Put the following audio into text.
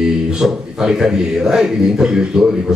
Insomma, di fare carriera e diventa direttore di questo.